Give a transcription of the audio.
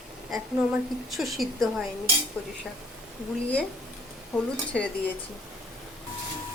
এখনও আমার কিচ্ছু সিদ্ধ হয়নি। কচু শাক গুলিয়ে হলুদ ছেড়ে দিয়েছি।